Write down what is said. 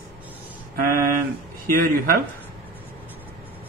And here you have